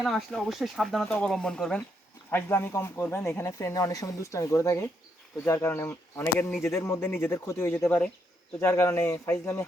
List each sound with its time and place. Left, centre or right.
0.0 s speech: centre
1.0 s speech: centre
2.3 s speech: left
8.8 s speech: left